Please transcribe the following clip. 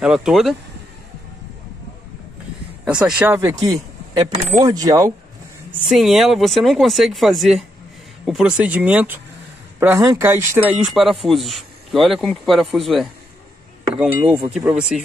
Ela toda. Essa chave aqui é primordial. Sem ela você não consegue fazer o procedimento para arrancar e extrair os parafusos. E olha como que o parafuso é. Vou pegar um novo aqui para vocês.